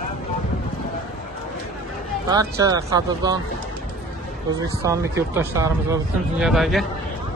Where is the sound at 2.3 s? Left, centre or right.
Centre.